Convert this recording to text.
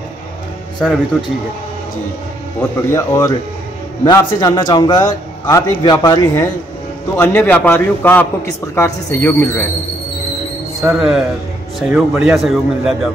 Sir अभी तो ठीक है। जी बहुत बढ़िया। और मैं आपसे जानना चाहूँगा, आप एक व्यापारी हैं तो अन्य व्यापारियों का आपको किस प्रकार से सहयोग मिल रहा है? सर सहयोग, बढ़िया सहयोग मिल रहा है।